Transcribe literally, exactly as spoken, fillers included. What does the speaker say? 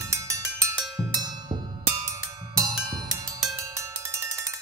(no speech)